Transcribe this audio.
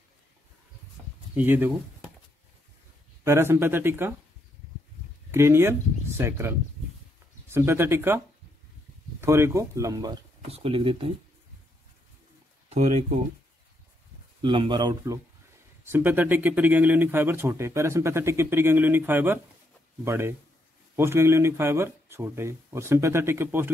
ये देखो, पैरासिम्पैथेटिक का cranial sacral, sympathetic का थोरेको लंबर, इसको लिख देते हैं थोरेको lumbar outflow. Sympathetic के प्रीगैंग्लियोनिक फाइबर छोटे, पैरासिम्पैथेटिक के प्रीगैंग्लियोनिक फाइबर बड़े, post ganglionic fibre छोटे, और सिंपैथेटिक के पोस्ट।